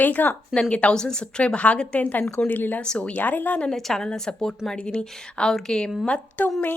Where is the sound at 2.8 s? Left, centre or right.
Centre.